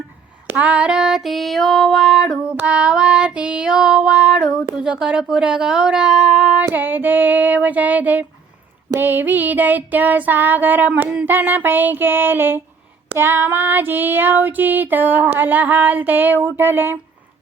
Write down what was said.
आरती ओ वाढू भावारती ओ वाढू तुझ कर्पूर गौरा जय देव जय देव. देवी दैत्य सागर मंथन पै केले, त्या माझी अवचित हलहाल ते उठले.